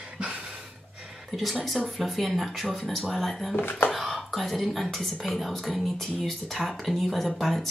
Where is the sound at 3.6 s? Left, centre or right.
Left.